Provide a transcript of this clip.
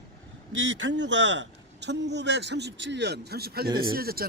이게 이 탁류가 1937년, 38년에 쓰여졌잖아요.